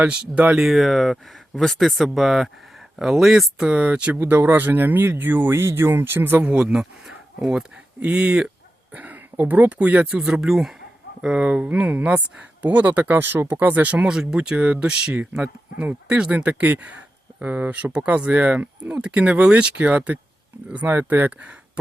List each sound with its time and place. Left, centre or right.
0.1 s speech: centre
0.6 s speech: centre
3.7 s speech: centre
14.0 s speech: centre
20.8 s speech: right